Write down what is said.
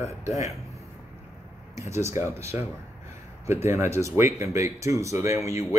God damn. I just got out the shower. But then I just waked and baked too. So then when you